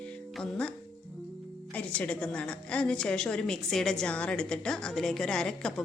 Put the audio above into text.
ഒന്ന് അരിച്ചെടുക്കുന്നതാണ്. അതിനുശേഷം ഒരു മിക്സിയുടെ ജാർ എടുത്തിട്ട് അതിലേക്ക് ഒരു അര കപ്പ്